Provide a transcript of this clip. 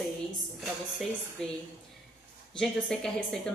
Para vocês verem. Gente, eu sei que a receita